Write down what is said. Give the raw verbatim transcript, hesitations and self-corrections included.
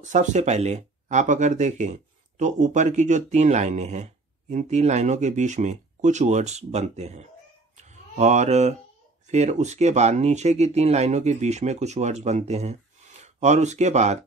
सबसे पहले आप अगर देखें तो ऊपर की जो तीन लाइनें हैं, इन तीन लाइनों के बीच में कुछ वर्ड्स बनते हैं और फिर उसके बाद नीचे की तीन लाइनों के बीच में कुछ वर्ड्स बनते हैं और उसके बाद।